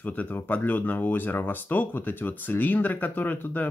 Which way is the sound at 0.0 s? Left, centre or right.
Left.